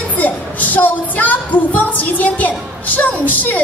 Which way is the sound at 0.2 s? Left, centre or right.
Left.